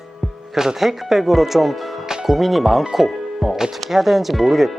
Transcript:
그래서 테이크백으로 좀 고민이 많고 어떻게 해야 되는지 모르겠고.